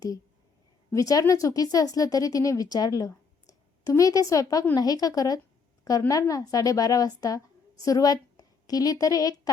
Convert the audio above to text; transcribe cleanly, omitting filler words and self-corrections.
विचारणं चुकीचं असलं तरी तिने विचारलं, तुम्ही इथे स्वयंपाक नाही का करत? करणार ना, 12:30 वाजता सुरुवात केली तरी एक.